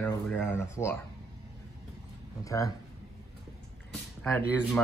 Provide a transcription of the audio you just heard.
Over there on the floor. Okay. I had to use my